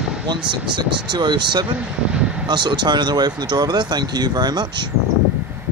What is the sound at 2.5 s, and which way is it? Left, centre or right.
Speech, right.